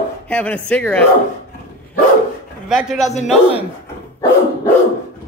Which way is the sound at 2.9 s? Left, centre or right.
Centre.